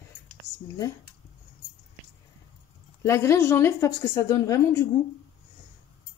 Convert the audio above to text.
بسم الله. La graisse, j'enlève pas parce que ça donne vraiment du goût.